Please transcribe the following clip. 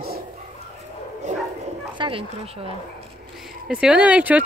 Sa che incrocio è? E secondo me il.